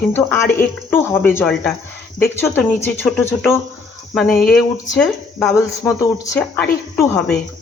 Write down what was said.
কিন্তু আর একটু হবে জলটা। দেখছো তো নিচে ছোট ছোট মানে উঠছে, বাবলস মতো উঠছে, আর একটু হবে।